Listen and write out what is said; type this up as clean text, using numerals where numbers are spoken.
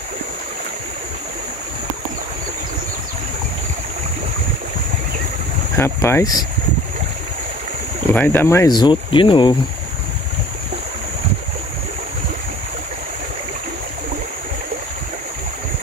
Rapaz, vai dar mais outro de novo.